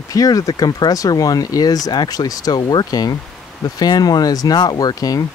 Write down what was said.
Appears that the compressor one is actually still working. The fan one is not working.